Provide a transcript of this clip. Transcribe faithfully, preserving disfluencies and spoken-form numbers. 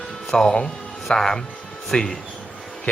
สอง สาม สี่